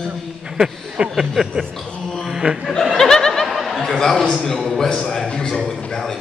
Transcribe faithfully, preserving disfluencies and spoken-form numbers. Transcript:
I need a car. Because I was, you know, the West Side, he was all in the Valley.